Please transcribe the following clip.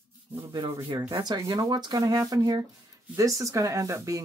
A little bit over here. That's all right. You know what's going to happen here? This is going to end up being